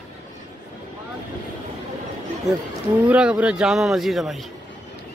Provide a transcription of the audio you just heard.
ये पूरा का पूरा जामा मस्जिद है भाई।